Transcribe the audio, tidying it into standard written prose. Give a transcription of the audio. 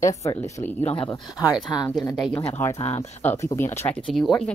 Effortlessly. You don't have a hard time getting a date. You don't have a hard time people being attracted to you or even